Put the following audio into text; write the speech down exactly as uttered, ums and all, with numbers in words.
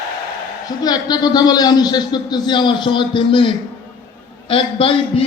শুধু একটা কথা বলে আমি শেষ করতেছি, আমার সময় তিন মিনিট। এক ভাই।